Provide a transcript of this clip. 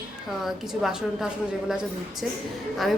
কিছু বাসন টাসন যেগুলো আছে ধুচ্ছে। আমি।